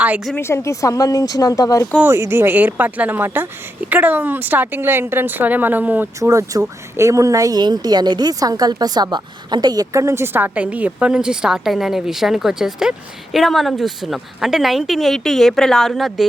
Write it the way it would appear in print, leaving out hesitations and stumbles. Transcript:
ఆ ఎగ్జిబిషన్కి సంబంధించినంత వరకు ఇది ఏర్పాట్లు అన్నమాట. ఇక్కడ స్టార్టింగ్లో ఎంట్రన్స్లోనే మనము చూడొచ్చు ఏమున్నాయి ఏంటి అనేది. సంకల్ప సభ అంటే ఎక్కడి నుంచి స్టార్ట్ అయింది, ఎప్పటి నుంచి స్టార్ట్ అయింది అనే విషయానికి వచ్చేస్తే ఇక్కడ మనం చూస్తున్నాం. అంటే 1980 ఏప్రిల్ 6న.